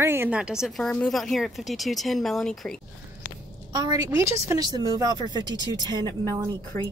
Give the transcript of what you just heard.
Alrighty, and that does it for our move out here at 5210 Melonie Creek. Alrighty, we just finished the move out for 5210 Melonie Creek.